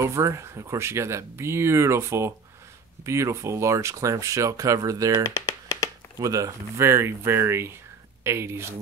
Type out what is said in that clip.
Over. Of course, you got that beautiful, beautiful large clamshell cover there with a very, very 80s.